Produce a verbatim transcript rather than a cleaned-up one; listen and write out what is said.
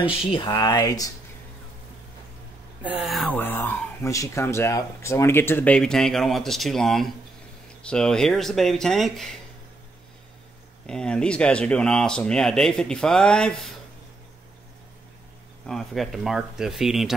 She hides. Ah, well, when she comes out, 'cause I wanna get to the baby tank. I don't want this too long. So here's the baby tank. And these guys are doing awesome. Yeah, day fifty-five. Oh, I forgot to mark the feeding time.